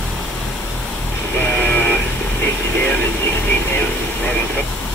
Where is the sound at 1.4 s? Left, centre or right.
Left.